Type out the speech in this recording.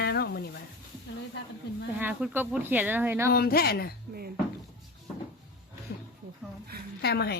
เนาะมื้อนี้ว่า ก็เลยพากันขึ้นมา ไปหาคุดกบคุดเขียดแล้วเฮ้ยเนาะ หอมแท้น่ะ แม่น ใครเอามาให้